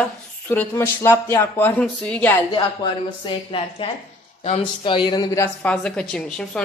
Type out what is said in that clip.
Suratıma şılap diye akvaryum suyu geldi. Akvaryuma su eklerken. Yanlışlıkla ayarını biraz fazla kaçırmışım. Sonra